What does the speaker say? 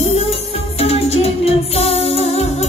Lúc sóng gió trên đường xa.